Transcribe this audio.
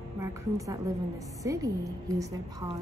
Raccoons that live in the city use their paws.